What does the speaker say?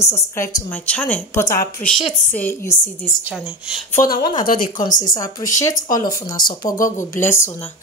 Subscribe to my channel, but I appreciate say you see this channel. For now, one I don dey come since, I appreciate all of una support. God go bless una.